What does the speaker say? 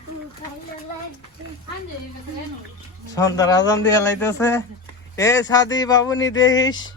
সন্ধ্যার আজান দিয়ে লাইতেছে। এ সাদি বাবুনি দেখিস।